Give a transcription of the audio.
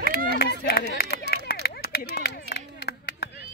You almost had it. Get it.